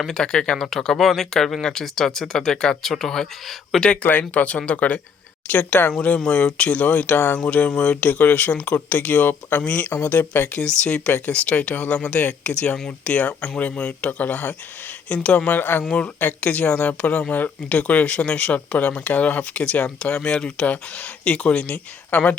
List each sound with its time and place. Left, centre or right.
0.0 s speech: centre
3.8 s speech: left
10.6 s speech: centre
15.9 s speech: centre